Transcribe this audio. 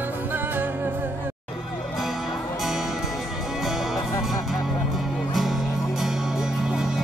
(no speech)